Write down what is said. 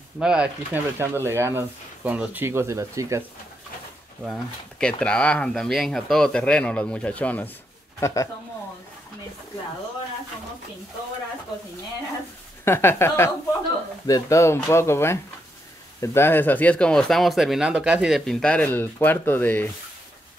No, aquí siempre echándole ganas con los chicos y las chicas, ¿va? Que trabajan también a todo terreno las muchachonas. Somos mezcladoras, somos pintoras, cocineras, todo un poco. De todo un poco, pues. Entonces así es como estamos terminando casi de pintar el cuarto de